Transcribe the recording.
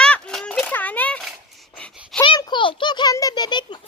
Bir tane hem koltuk hem de bebek.